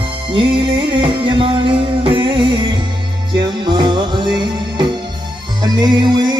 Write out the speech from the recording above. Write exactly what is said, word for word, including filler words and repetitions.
ညီလေးနဲ့ညီမလေးလေးကျမ်းမာပါစေအနေဝေး။